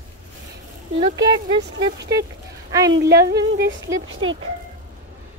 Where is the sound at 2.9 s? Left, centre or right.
Right.